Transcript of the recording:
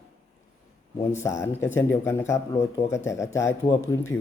มวลสารก็เช่นเดียวกันนะครับโรยตัวกระแจกกระจายทั่วพื้นผิว